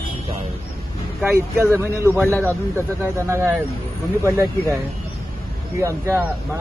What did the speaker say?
काय इतक्या जमिनी लुबाडल्यात, अजून त्याचं काय त्यांना काय कमी पडल्या की काय की आमच्या.